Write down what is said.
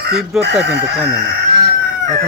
তীব্রতা কিন্তু কমে না। এখন।